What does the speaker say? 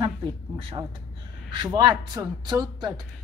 Betten geschaut. Schwarz und zuttert.